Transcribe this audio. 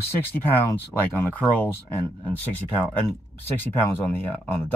60 pounds like on the curls and 60 pounds on the